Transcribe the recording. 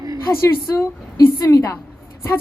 하실 수 있습니다.